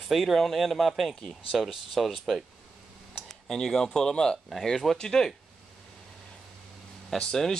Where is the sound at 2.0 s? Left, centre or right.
Centre.